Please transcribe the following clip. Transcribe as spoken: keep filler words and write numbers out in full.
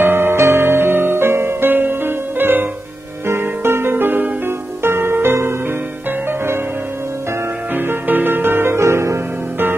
(no speech)